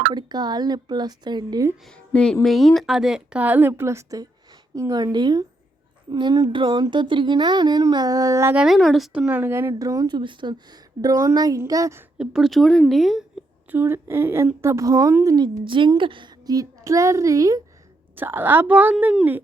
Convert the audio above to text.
అప్పుడు కాళ్ళు నొప్పులు వస్తాయండి. మెయిన్ అదే కాళ్ళు నొప్పులు వస్తాయి. ఇంకోండి, నేను డ్రోన్తో తిరిగినా నేను మెల్లగానే నడుస్తున్నాను, కానీ డ్రోన్ చూపిస్తుంది. డ్రోన్ నాకు ఇంకా ఇప్పుడు చూడండి, ఎంత బాగుంది నిజంగా. లిటరల్లీ చాలా బాగుందండి.